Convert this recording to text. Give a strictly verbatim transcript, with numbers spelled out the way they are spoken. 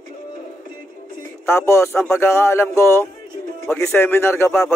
Tapos, ang pagkakaalam ko, mag-seminar ka pa.